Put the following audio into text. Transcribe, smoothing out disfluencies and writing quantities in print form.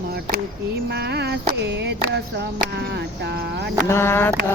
ટૂંકીમાં સેજ સમાતા. નાથ.